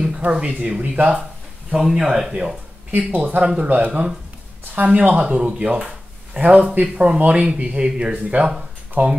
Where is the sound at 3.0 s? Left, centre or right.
Right.